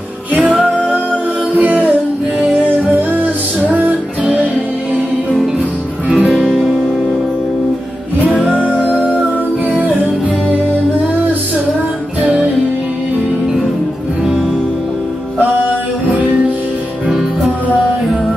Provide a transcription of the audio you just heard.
Young and innocent days, young and innocent days. I wish I.